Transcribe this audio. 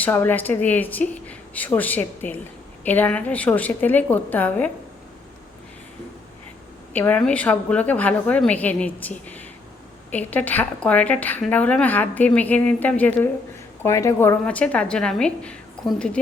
সব লাস্টে দিয়েছি সর্ষের তেল। এই রান্নাটা সর্ষের তেলেই করতে হবে। এবার আমি সবগুলোকে ভালো করে মেখে নিচ্ছি। একটা কড়াইটা ঠান্ডা হলে আমি হাত দিয়ে মেখে নিতাম, যেহেতু কড়াইটা গরম আছে তার জন্য আমি খুন্তি দিয়ে।